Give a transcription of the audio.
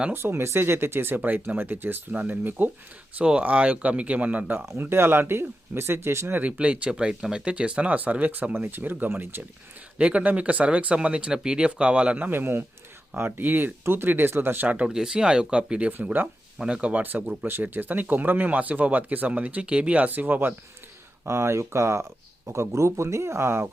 So message అయితే చేసే ప్రయత్నం అయితే చేస్తున్నాను నేను మీకు. సో ఆ యొక్క మీకు ఏమన్నా ఉంటే అలాంటి మెసేజ్ చేసి నేను రిప్లై ఇచ్చే ప్రయత్నం అయితే చేస్తాను. ఆ సర్వేకి సంబంధించి మీరు గమనించండి. లేకుంటే మీకు సర్వేకి సంబంధించిన పీడిఎఫ్ కావాలన్నా మేము ఈ 2-3 డేస్లో దాన్ని షార్ట్ అవుట్ చేసి ఆ యొక్క పీడిఎఫ్ని కూడా మన యొక్క వాట్సాప్ గ్రూప్లో షేర్ చేస్తాను. ఈ కొమరంభీం ఆసిఫాబాద్కి సంబంధించి కేబీ ఆసిఫాబాద్ యొక్క ఒక గ్రూప్ ఉంది. ఆ